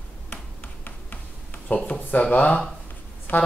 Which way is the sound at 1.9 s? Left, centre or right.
Left.